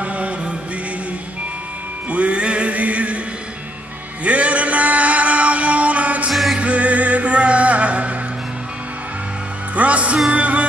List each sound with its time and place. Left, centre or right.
0.0 s mantra: right
2.0 s music: right
4.2 s music: right
6.3 s music: centre
6.6 s music: right
9.8 s music: right